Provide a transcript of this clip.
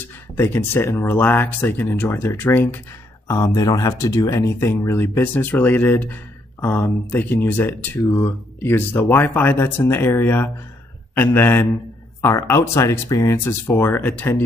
They can sit and relax. They can enjoy their drink. They don't have to do anything really business related. They can use it to use the Wi-Fi that's in the area. And then our outside experience is for attendees.